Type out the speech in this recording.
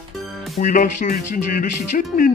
Bu ilaçları içince iyileşecek miyim?